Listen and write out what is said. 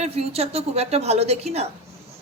Future তো খুব একটা ভালো দেখি না।